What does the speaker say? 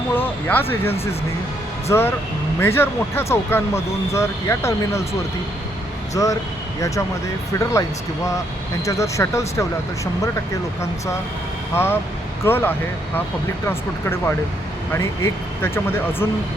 त्यामुळं याच एजन्सीजनी जर मेजर मोठ्या चौकांमधून जर या टर्मिनल्सवरती जर याच्यामध्ये फीडर लाईन्स किंवा यांच्या जर शटल्स ठेवल्या तर 100% लोकांचा हा कल आहे हा पब्लिक ट्रान्सपोर्टकडे वाढेल. आणि एक त्याच्यामध्ये अजून.